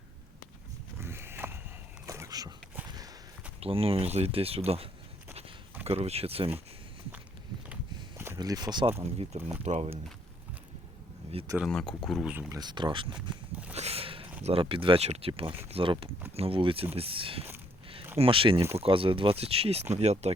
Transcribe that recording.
Так що планую зайти сюди. Коротше, цим гліфосатом, вітер неправильний. Вітер на кукурузу, блядь, страшно. Зараз під вечір, типа, зараз на вулиці десь у машині показує 26, але я так.